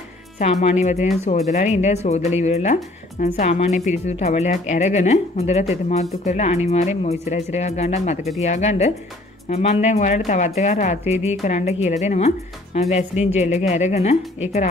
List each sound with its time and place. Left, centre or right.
0.4 s speech: left